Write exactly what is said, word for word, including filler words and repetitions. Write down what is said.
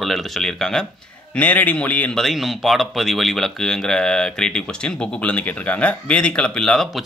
எழுத சொல்லியிருக்காங்க. நேரடி மொழி என்பதை இன்னும் பாடப்பதி வழி விளக்குங்கிற கிரியேட்டிவ் கொஸ்டின் புக்குக்குள்ளேருந்து கேட்டிருக்காங்க. வேதிக்கலப்பில்லாத.